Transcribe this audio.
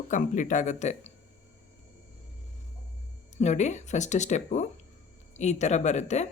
Complete ಆಗುತ್ತೆ. ನೋಡಿ, first step ಈ ಥರ ಬರುತ್ತೆ.